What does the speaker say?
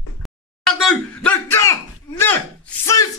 No, no, no, no, sis!